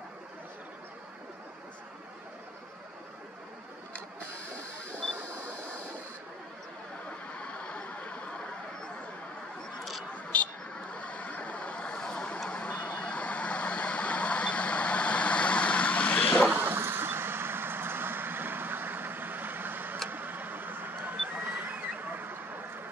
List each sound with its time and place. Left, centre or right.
5.1 s printer: right
7.3 s a sound: left
10.1 s vehicle: left
16.6 s vehicle: right